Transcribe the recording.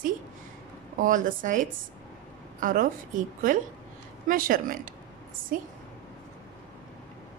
See, all the sides are of equal measurement. See.